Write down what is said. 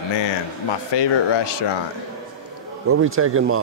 Man, my favorite restaurant. Where are we taking Mom?